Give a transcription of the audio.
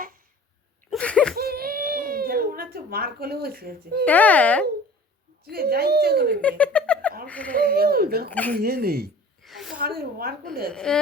যেন মনে হচ্ছে মার কোলে বসে আছে। হ্যাঁ। তুই যা ইচ্ছা করে নে। আমার কোলে ইয়ে হবে না। কোনো ইয়ে নেই। মার কোলে আছে।